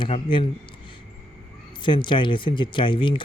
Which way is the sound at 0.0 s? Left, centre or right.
Left.